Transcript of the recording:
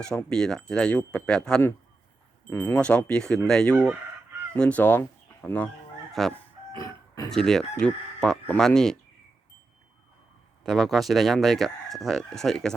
2 ปีน่ะสิได้อยู่ 8,000 งัว 2 ปีขึ้นได้อยู่ 12,000 ครับเนาะ ครับ สิเรทอยู่ประมาณนี้ แต่ว่ากว่าสิได้ยามใดก็ใช้เอกสาร